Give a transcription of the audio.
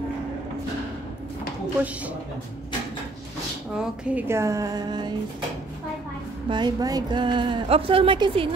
Push. Okay, guys. Bye-bye. Bye-bye, guys. Oh, so I can see.